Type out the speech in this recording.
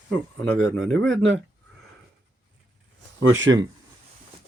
Ну, наверное, не видно. В общем,